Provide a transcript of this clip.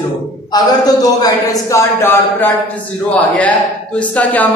अगर तो दो वेक्टर्स का dot product zero आ गया है तो इसका क्या